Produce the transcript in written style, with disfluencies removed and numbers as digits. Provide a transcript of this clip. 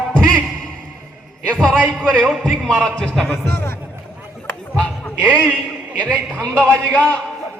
ঠিক এসআরআই করেও ঠিক মারার চেষ্টা করতেছে। এর এই ধান্দাবাজিগা।